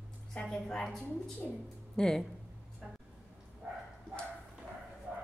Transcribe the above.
Só que é claro de mentira. É.